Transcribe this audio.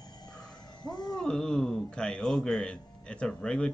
Ooh, Kyogre. It's a regular.